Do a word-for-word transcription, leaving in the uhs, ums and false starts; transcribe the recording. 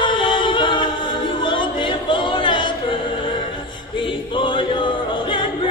You won't live forever before you're old and